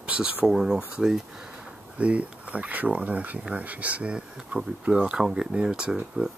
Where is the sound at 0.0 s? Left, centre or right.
Centre.